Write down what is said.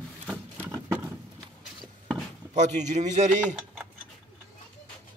پات اینجوری می‌ذاری.